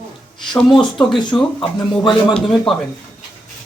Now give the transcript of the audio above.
সমস্ত কিছু আপনি মোবাইলের মাধ্যমে পাবেন।